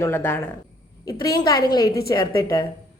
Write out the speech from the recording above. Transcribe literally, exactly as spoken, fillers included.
എന്നുള്ളതാണ്. ഇത്രയും കാര്യങ്ങൾ എഴുതി ചേർത്തിട്ട്.